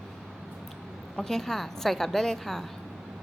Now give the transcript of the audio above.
โอเคค่ะ ใส่กลับได้เลยค่ะ